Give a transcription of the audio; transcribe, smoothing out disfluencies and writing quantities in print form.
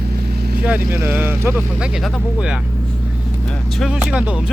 PR이면은 저도 상당히 괜찮다 보고요. 예, 최소 시간도 엄청.